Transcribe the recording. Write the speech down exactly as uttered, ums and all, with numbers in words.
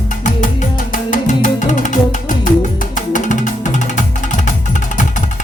എല്ലാം നൽകിടുന്നു കൊത്തിയുറങ്ങും.